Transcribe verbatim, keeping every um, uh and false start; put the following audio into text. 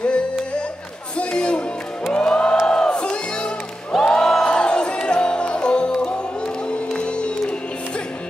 Yeah, for you, for you, I lose it all.